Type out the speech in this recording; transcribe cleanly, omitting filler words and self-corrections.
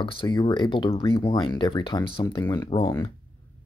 So you were able to rewind every time something went wrong.